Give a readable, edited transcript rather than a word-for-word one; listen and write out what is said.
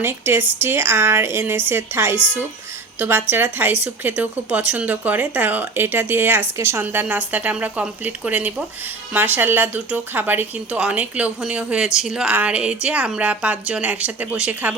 অনেক টেস্টি। আর এনেছে Thai soup, তো বাচ্চারা থাই স্যুপ খেতেও খুব পছন্দ করে। তা এটা দিয়ে আজকে সন্ধ্যার নাস্তাটা আমরা কমপ্লিট করে নিব। মাশাল্লাহ দুটো খাবারই কিন্তু অনেক লোভনীয় হয়েছিল। আর এই যে আমরা পাঁচজন একসাথে বসে খাবো।